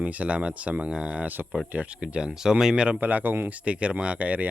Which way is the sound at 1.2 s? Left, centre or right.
Right.